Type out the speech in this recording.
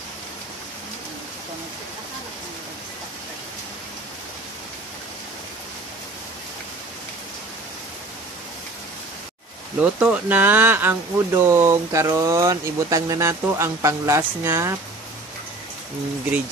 Luto na ang udong karon, ibutang na nato ang panglas nga ingredients.